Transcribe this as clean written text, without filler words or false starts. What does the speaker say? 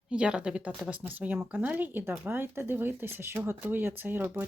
Я рада вітати вас на своєму каналі і давайте дивитися, що готує цей робочий.